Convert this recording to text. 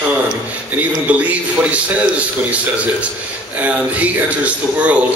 Charm and even believe what he says when he says it. And he enters the world.